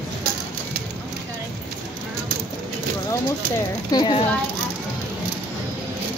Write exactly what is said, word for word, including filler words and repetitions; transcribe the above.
We're almost there. Yeah.